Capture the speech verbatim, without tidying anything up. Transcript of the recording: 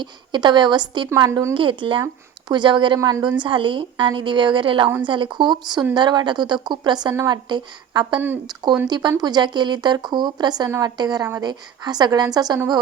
इथं व्यवस्थित मांडून घेतल्या. पूजा वगैरे मांडून झाली आणि दिवे वगैरे लावून झाले. खूप सुंदर वाटत होतं, खूप प्रसन्न वाटते. आपण कोणती पण पूजा केली तर खूप प्रसन्न वाटते घरामध्ये. हा सगळ्यांचाच अनुभव.